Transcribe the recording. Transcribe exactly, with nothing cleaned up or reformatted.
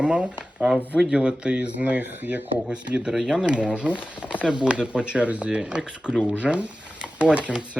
А виділити із них якогось лідера я не можу. Це буде по черзі Exclusion. Потім це.